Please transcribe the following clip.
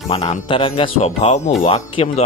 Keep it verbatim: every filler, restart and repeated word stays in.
మన అంతరంగ స్వభావము వాక్యం ద్వారా.